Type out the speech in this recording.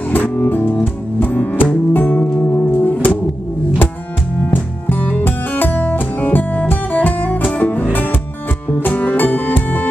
(no speech)